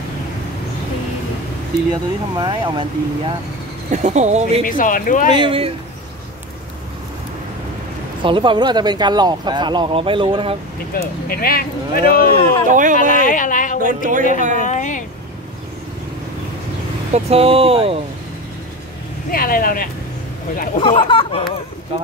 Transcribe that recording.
ตีเลียตัวนี้ทำไมเอาแมนตีเลีย โอ้โห มีสอนด้วย มีสอนหรือเปล่าไม่รู้อาจจะเป็นการหลอกครับขาหลอกเราไม่รู้นะครับ ติ๊กเกอร์เห็นไหมมาดู โจยเข้าไป อะไรอะไรเอา โดนโจยเข้าไป ก็โท นี่อะไรเราเนี่ย โอ้โห